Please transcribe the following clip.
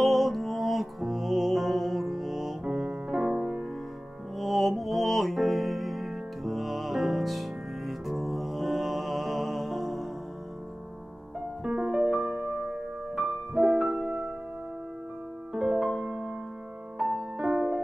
の頃を思い出した。